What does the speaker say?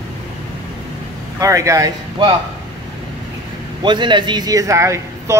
All right, guys. Well, wasn't as easy as I thought.